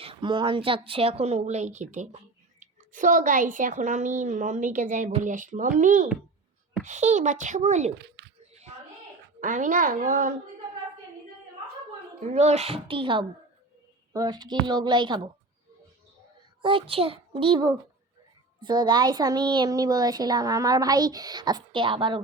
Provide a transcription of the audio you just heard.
মন চাচ্ছে এখন ওগুলোই খেতে। সো গাইস, এখন আমি মাম্মিকে যাই বলে আসি। মাম্মি, হে বাচ্চা বলো, আমি না এখন রোস্টি খাবো, রোস্ট কি লোকলাই খাবো। আচ্ছা দিব। সো গাইস, আমি এমনি বলেছিলাম, আমার ভাই আজকে আবারও।